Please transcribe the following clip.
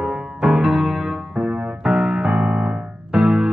(no speech)